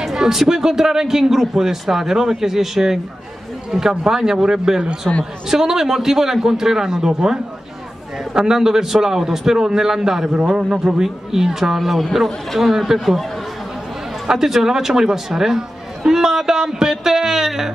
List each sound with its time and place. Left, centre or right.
0.0 s a man's voice: centre
5.1 s a woman's voice: centre
5.5 s a man's voice: centre
8.4 s a man's voice: centre
14.4 s a man's voice: centre